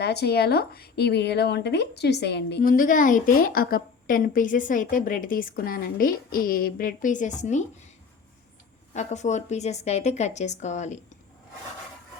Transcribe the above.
ఎలా చేయాలో ఈ వీడియోలో ఉంటుంది, చూసేయండి. ముందుగా అయితే ఒక 10 పీసెస్ అయితే బ్రెడ్ తీసుకున్నానండి. ఈ బ్రెడ్ పీసెస్ని ఒక 4 పీసెస్గా అయితే కట్ చేసుకోవాలి.